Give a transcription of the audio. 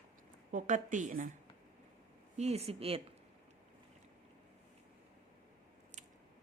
ปกตินะ 21